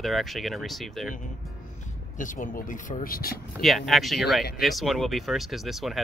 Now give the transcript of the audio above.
They're actually going to receive their... This one will be first. Yeah, actually, you're right. This one will be first because this one has.